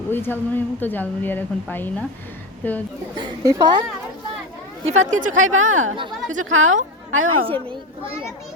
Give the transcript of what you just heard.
ওই ঝালমুড়ির মতো ঝালমুড়ি আর এখন পাই না। তো ইফাত, ইফাত কিছু খাইবা? কিছু খাও, আয়ো।